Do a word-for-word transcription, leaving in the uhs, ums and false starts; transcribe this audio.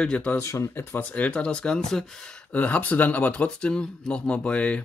Das ist schon etwas älter, das Ganze. Äh, hab sie dann aber trotzdem nochmal bei